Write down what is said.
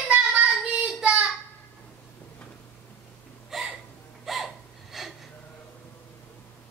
Mamita.